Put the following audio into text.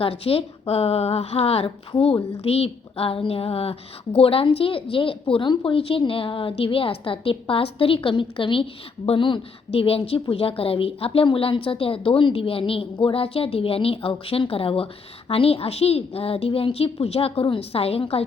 प्रकारचे हार, फूल, दीप आणि गोडांचे जे पुरणपोळीचे दिवे असतात ते 5 तरी कमीत कमी बनवून दिव्यांची पूजा करावी. आपल्या मुलांचं त्या 2 दिव्यांनी, गोडाच्या दिव्यांनी औक्षण करावं आणि अशी दिव्यांची पूजा करून सायंकाळ.